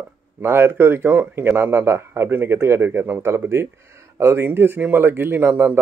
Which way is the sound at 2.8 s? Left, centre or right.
Right.